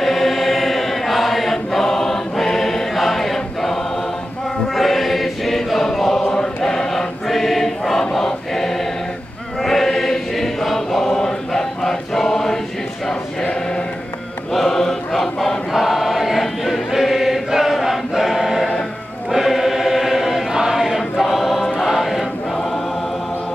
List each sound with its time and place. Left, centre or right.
0.0 s choir: centre
13.1 s choir: centre
14.5 s mantra: centre
15.1 s chant: centre
15.7 s choir: centre